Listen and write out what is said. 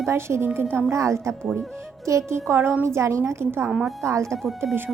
সেদিন কিন্তু আমরা আলতা পরি। কে কী করো আমি জানি না, কিন্তু আমার তো আলতা পরতে ভীষণ।